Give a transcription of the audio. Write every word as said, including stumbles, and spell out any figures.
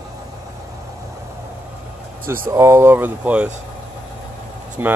Just all over the place. It's mad.